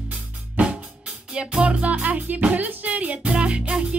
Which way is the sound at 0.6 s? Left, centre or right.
Right.